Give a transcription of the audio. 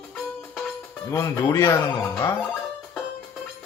이거는 요리하는 건가?